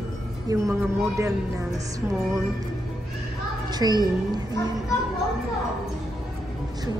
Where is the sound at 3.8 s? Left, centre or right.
Centre.